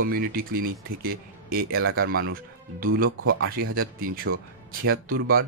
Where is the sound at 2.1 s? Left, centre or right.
Right.